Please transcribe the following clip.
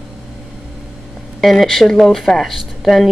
And it should load fast. Then